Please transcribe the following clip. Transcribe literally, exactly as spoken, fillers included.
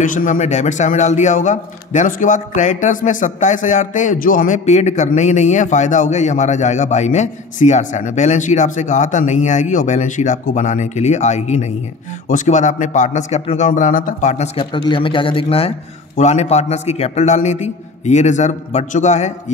में हमने debit side में डाल दिया होगा। Then उसके बाद क्रेडिटर्स में सत्ताईस हज़ार थे जो हमें पेड करने ही नहीं है, फायदा हो गया, ये हमारा जाएगा बाई में C R side में। बैलेंस शीट आपसे कहा था नहीं आएगी और बैलेंस शीट आपको बनाने के लिए आई ही नहीं है। उसके बाद आपने partners capital account बनाना था। पार्टनर्स कैपिटल के लिए हमें क्या क्या देखना है, पुराने पार्टनर्स की कैपिटल डालनी थी, ये रिजर्व बढ़ चुका है।